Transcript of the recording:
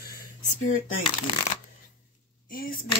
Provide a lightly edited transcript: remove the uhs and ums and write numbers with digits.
Spirit, thank you. Is